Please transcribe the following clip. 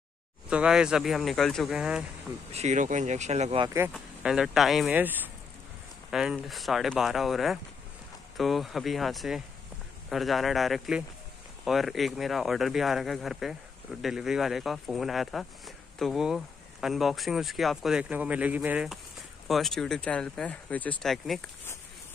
तो गाइस अभी हम निकल चुके हैं शीरो को इंजेक्शन लगवा के, and the time is and 12:30 हो रहा है। तो अभी यहाँ से घर जाना है डायरेक्टली। और एक मेरा ऑर्डर भी आ रहा है घर पे, डिलीवरी वाले का फ़ोन आया था, तो वो अनबॉक्सिंग उसकी आपको देखने को मिलेगी मेरे first YouTube channel पे, which is technique.